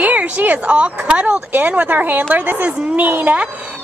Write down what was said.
Here she is all cuddled in with her handler. This is Nina.